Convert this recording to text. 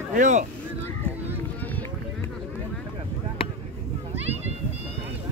Leo.